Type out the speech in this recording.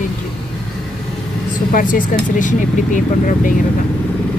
Entry. So purchase consideration எப்படி பே பண்ணுறோம் அப்படிங்கிறது தான்.